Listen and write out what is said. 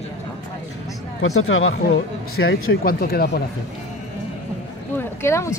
¿Cuánto trabajo se ha hecho y cuánto queda por hacer? Bueno, queda muchísimo.